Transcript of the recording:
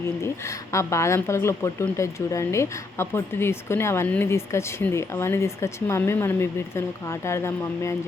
ఆ బాదం పలుకుల పొట్టు ఉంటుంది చూడండి, ఆ పొట్టు తీసుకొని అవన్నీ తీసుకొచ్చింది. అవన్నీ తీసుకొచ్చి మమ్మీ మనం వీటితో ఒక ఆట ఆడదాం మమ్మీ అని.